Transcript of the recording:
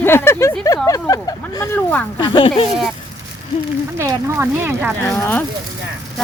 22 ลูก มันร่วงค่ะ มันแดด มันแดดฮ้อนแฮงค่ะ อ๋อ